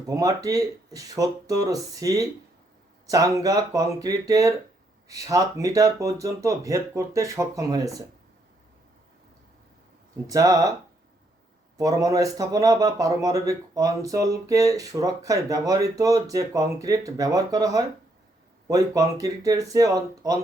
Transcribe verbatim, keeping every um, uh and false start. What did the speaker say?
বোমাটি সত্তর সি চাঙ্গা কংক্রিটের সাত মিটার পর্যন্ত ভেদ করতে সক্ষম হয়েছে, যা পরমাণু স্থাপনা বা পারমাণবিক অঞ্চলকে সুরক্ষায় ব্যবহৃত যে কংক্রিট ব্যবহার করা হয়, ওই কংক্রিটের চেয়ে।